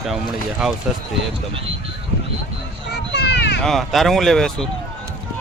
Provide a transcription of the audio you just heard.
મળી જાય, હાવ સસ્તી એકદમ. હા, તારે શું લેવે શું?